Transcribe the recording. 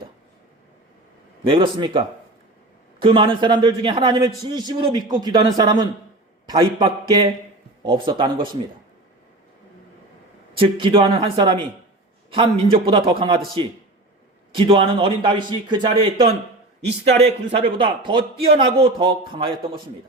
왜 그렇습니까? 그 많은 사람들 중에 하나님을 진심으로 믿고 기도하는 사람은 다윗밖에 없었다는 것입니다. 즉 기도하는 한 사람이 한 민족보다 더 강하듯이 기도하는 어린 다윗이 그 자리에 있던 이스라엘의 군사들보다 더 뛰어나고 더 강하였던 것입니다.